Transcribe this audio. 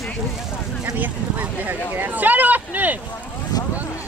Jag vet inte vad ute i höga gräs. Kör hårt nu!